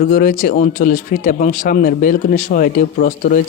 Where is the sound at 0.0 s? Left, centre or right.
Left.